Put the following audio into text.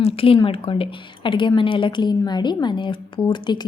Clean ಮಾಡಿಕೊಂಡೆ. ಅಡುಗೆ ಮನೆ ಎಲ್ಲ ಕ್ಲೀನ್ ಮಾಡಿ ಮನೆ ಪೂರ್ತಿ.